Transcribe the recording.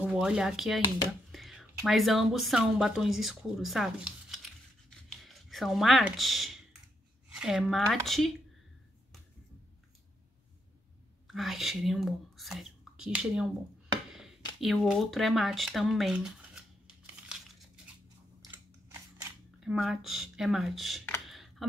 Eu vou olhar aqui ainda. Mas ambos são batons escuros, sabe? São mate. É mate. Ai, cheirinho bom, sério. Que cheirinho bom. E o outro é mate também. É mate, é mate. A